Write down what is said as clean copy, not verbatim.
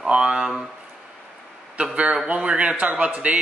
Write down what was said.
The very one we're going to talk about today